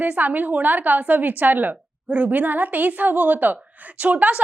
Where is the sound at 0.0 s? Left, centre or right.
Right.